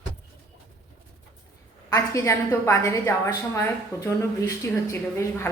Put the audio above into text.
আজকে জানো তো বাজারে যাওয়ার সময় প্রচণ্ড বৃষ্টি হচ্ছিল, বেশ ভালো।